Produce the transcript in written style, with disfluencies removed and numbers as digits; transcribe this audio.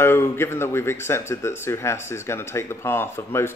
So given that we've accepted that Suhaas is going to take the path of most